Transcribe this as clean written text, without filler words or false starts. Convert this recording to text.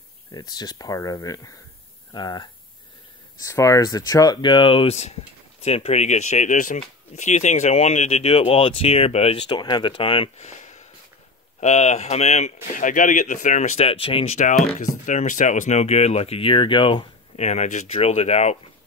It's just part of it. As far as the truck goes, it's in pretty good shape. There's a few things I wanted to do it while it's here, but I just don't have the time. I got to get the thermostat changed out because the thermostat was no good like a year ago, and I just drilled it out.